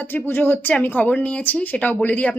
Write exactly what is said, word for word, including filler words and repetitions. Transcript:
পুজো হচ্ছে, আমি খবর নিয়েছি, সেটাও বলে দিই।